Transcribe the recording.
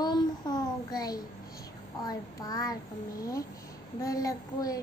गुम हो गई और पार्क में बिल्कुल।